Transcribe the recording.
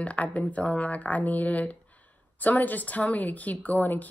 I've been feeling like I needed someone to just tell me to keep going and keep.